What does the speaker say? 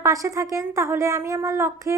পাশে থাকেন তাহলে আমি আমার লক্ষ্যে।